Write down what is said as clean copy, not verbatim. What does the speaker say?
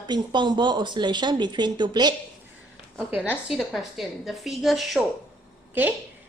Ping pong ball oscillation between two plates. Okay, let's see the question. The figure show, okay.